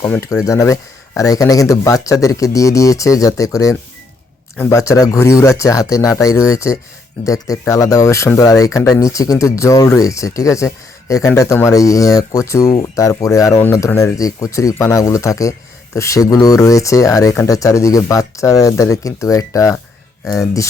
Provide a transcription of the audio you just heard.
Comment করে জানাবে। আর এখানে কিন্তু বাচ্চাদেরকে দিয়ে দিয়েছে, যাতে করে বাচ্চারা ঘুড়ি উড়াচ্ছে, হাতে নাটাই রয়েছে, দেখতে একটা আলাদাভাবে সুন্দর। আর এখানটা নিচে কিন্তু জল রয়েছে, ঠিক আছে। এখানটা তোমার এই কচু, তারপরে আরও অন্য ধরনের যে কচুরি পানাগুলো থাকে, তো সেগুলো রয়েছে। আর এখানটা চারিদিকে বাচ্চাদের কিন্তু একটা দৃশ্য।